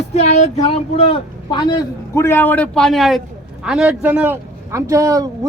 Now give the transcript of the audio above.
रस्ते आहेत, घरांपुढं पाणी, गुडघ्यावडे पाणी आहेत. अनेक जण आमच्या.